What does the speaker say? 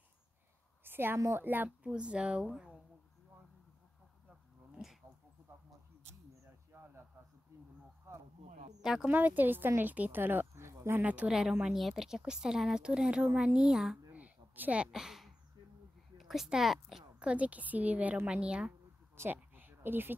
Siamo la Buzău. Da come avete visto nel titolo, la natura in Romania, perché questa è la natura in Romania. Cioè, questa è così che si vive in Romania. Cioè, edifici.